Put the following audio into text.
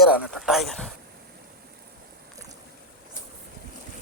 ആണ് കേട്ടോ, ടൈഗർ.